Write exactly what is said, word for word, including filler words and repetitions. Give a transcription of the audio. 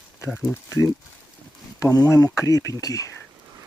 Так, ну ты, по-моему, крепенький.